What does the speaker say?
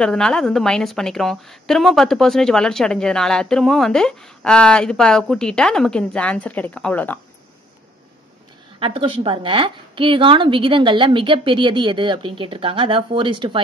இருக்கிறதுனால அது வந்து மைனஸ் பண்ணிக்கிறோம். திரும்ப 10% வளர்ச்சி அடைஞ்சதுனால திரும்ப வந்து இது கூட்டிட்டா நமக்கு இந்த ஆன்சர் கிடைக்கும். அவ்வளோதான். அடுத்த கொஸ்டின் பாருங்க. கீழ்காணும் விகிதங்கள்ல மிகப்பெரியது எது அப்படின்னு கேட்டிருக்காங்க. அதாவது 4:5,